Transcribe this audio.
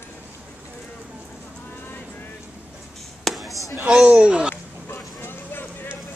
Nice. Oh!